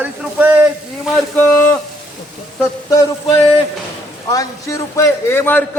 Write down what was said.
40 रुपये जी मार्क, 70 रुपये, 80 रुपये ए मार्क.